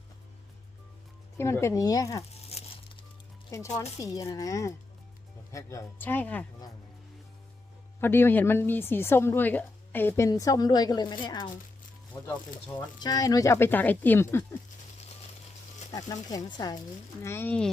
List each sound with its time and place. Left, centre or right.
1.4 s a woman's voice: centre
2.3 s crumpling: left
3.5 s a woman's voice: centre
8.0 s a woman's voice: centre
15.9 s a woman's voice: centre